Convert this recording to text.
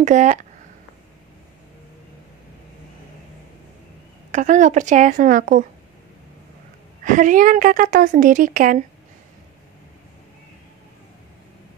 Enggak. Kakak nggak percaya sama aku. Harusnya kan kakak tahu sendiri kan.